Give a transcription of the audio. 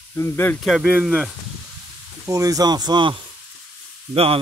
Une belle cabine pour les enfants dans